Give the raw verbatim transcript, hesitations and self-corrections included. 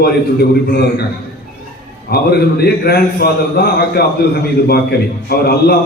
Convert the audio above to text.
வாரியத்துடைய உறுப்பினராக இருக்காங்க. அவர்களுடைய கிராண்ட் ஃபாதர் தான் ஆக்கா அப்துல் ஹமீது பாக்கவி. அவர் அல்லாமா.